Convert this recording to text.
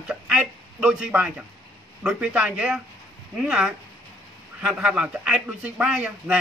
ឆ្អែតដូចស៊ីបាយចឹង ដូចពាក្យចានិយាយ ហាត់ឡើងឆ្អែតដូចស៊ីបាយណែ។